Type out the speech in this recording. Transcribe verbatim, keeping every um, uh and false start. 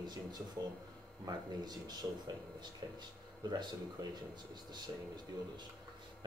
To form magnesium sulfate in this case. The rest of the equations is the same as the others.